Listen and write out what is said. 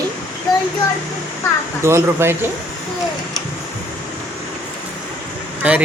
2 रुपये पापा. 2 रुपयाचे.